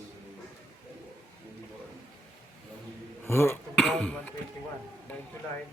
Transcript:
To ground 121, 9 to line.